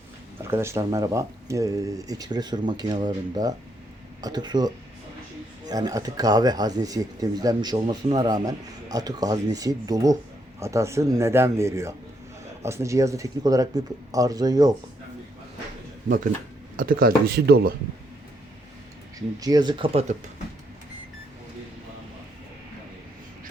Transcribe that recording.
Arkadaşlar merhaba. Espresso makinelerinde atık su, yani atık kahve haznesi temizlenmiş olmasına rağmen atık haznesi dolu hatası neden veriyor? Aslında cihazda teknik olarak bir arıza yok. Bakın, atık haznesi dolu. Şimdi cihazı kapatıp